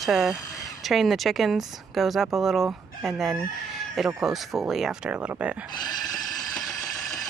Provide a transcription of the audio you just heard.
To train the chickens goes up a little, and then it'll close fully after a little bit.